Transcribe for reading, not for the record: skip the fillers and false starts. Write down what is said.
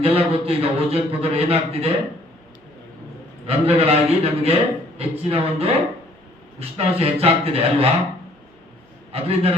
ನಮಗೆಲ್ಲ ಗೊತ್ತು, ಈಗ ಓಜೋನ್ ಪದರ ಏನಾಗ್ತಿದೆ? ರಂಧ್ರಗಳಾಗಿ ನಮಗೆ ಹೆಚ್ಚಿನ ಒಂದು ಉಷ್ಣಾಂಶ ಹೆಚ್ಚಾಗ್ತಿದೆ ಅಲ್ವಾ? ಅದರಿಂದ.